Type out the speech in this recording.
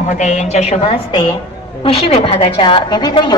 महोदय यांच्या शुभ हस्ते कृषी विभागाच्या विविध.